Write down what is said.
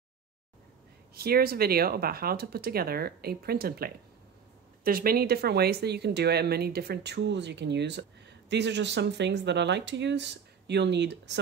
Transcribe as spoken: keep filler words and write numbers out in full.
Here's a video about how to put together a print and play. There's many different ways that you can do it and many different tools you can use. These are just some things that I like to use. You'll need some